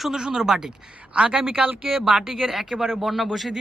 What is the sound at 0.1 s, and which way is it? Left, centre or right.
Speech, centre.